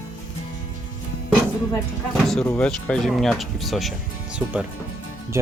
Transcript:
Suróweczka. Suróweczka i ziemniaczki w sosie. Super.